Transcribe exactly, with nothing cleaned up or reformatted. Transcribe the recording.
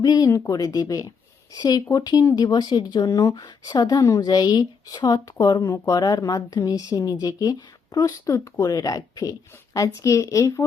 বিলীন করে দেবে। সেই কঠিন দিবসের জন্য সাধানুযায়ী সৎকর্ম করার মাধ্যমে সে নিজেকে প্রস্তুত করে রাখবে। আজকে এই।